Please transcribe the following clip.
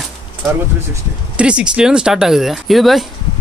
Cargo 360. 360லேருந்து start ஆகுது. இது பாய்?